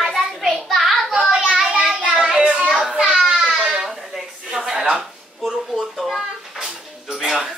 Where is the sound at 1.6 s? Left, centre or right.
Centre.